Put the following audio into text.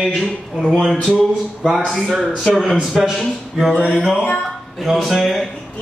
Angel on the 1 and 2s, Roxy, serving them specials. You already know. You know what I'm saying?